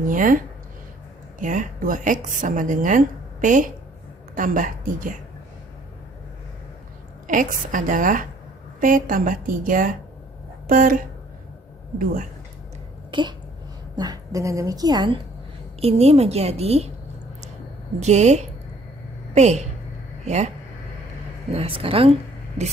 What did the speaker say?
Ya, 2x sama dengan P tambah 3. X adalah P tambah 3 per 2. Oke. Nah, dengan demikian ini menjadi GP ya. Nah, sekarang di